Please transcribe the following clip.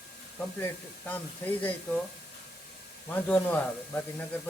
Complete કામ થઈ જાય તો વાંધો ન આવે, બાકી નગર.